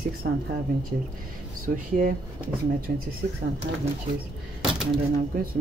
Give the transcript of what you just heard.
6.5 inches. So here is my 26.5 inches, and then I'm going to